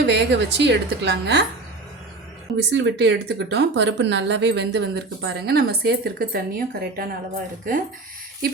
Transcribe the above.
வேக வச்சு எடுத்துக்கலாங்க. விசில் விட்டு எடுத்துக்கிட்டோம். பருப்பு நல்லாவே வெந்து வந்திருக்கு பாருங்கள். நம்ம சேர்த்துருக்க தண்ணியும் கரெக்டான அளவாக இருக்குது.